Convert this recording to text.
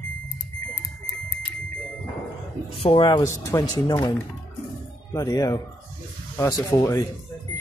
4 hours 29. Bloody hell. Oh, that's at 40.